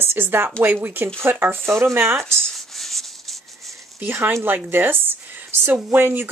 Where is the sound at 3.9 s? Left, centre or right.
Right.